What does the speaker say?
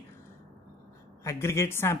Aggregate sample.